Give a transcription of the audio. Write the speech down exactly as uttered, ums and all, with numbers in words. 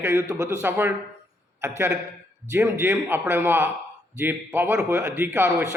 કહ્યું તો બધું સફળ. અત્યારે જેમ જેમ આપણામાં જે પાવર હોય, અધિકાર હોય.